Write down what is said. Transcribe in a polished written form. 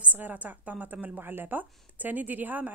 صغيرة تاع طماطم المعلبه تاني ديريها مع.